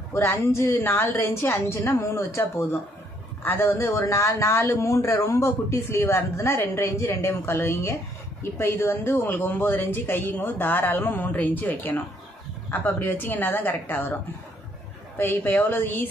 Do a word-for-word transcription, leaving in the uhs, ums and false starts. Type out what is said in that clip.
ஒரு அஞ்சு நாலரை இன்ச்சு அஞ்சுன்னா மூணு வச்சா போதும். அதை வந்து ஒரு நாலு நாலு மூன்றரை ரொம்ப குட்டி ஸ்லீவாக இருந்ததுன்னா ரெண்டரை இன்ச்சு ரெண்டே முக்கால் வைங்க. இப்போ இது வந்து உங்களுக்கு ஒம்பது இன்ச்சு கையுங்கும் தாராளமாக மூன்றரை இன்ச்சு வைக்கணும். அப்போ அப்படி வச்சிங்கன்னா தான் கரெக்டாக வரும். இப்போ இப்போ எவ்வளோ ஈஸி.